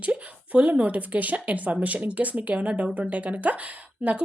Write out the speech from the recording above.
Full notification information. In case మీకు ఏమైనా doubt ఉంటే కనుక నాకు.